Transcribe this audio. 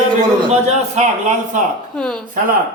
বেগুন ভাজা, শাক, লাল শাক, স্যালাড।